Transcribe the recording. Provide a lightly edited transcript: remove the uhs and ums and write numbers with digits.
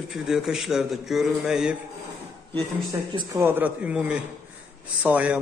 Pridelka işləri də görülməyib. 78 kvadrat ümumi sahəyə.